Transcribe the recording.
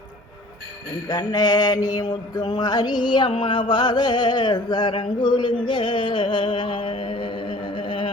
என் கண்ணே நீ முத்து மாரியம்மா பாத சரங்குலுங்க.